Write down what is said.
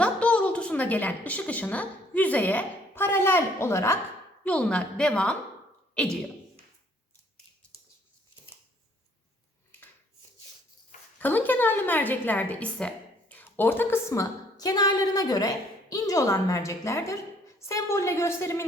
Odak doğrultusunda gelen ışık ışını yüzeye paralel olarak yoluna devam ediyor. Kalın kenarlı merceklerde ise orta kısmı kenarlarına göre ince olan merceklerdir. Sembolle gösterimini